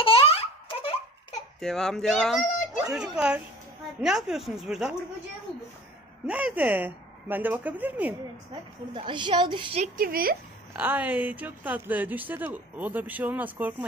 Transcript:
Devam devam. Çocuklar, ne yapıyorsunuz burada? Uğur böceği bulduk. Nerede? Ben de bakabilir miyim? Evet, bak burada aşağı düşecek gibi. Ay çok tatlı. Düşse de o da bir şey olmaz, korkma.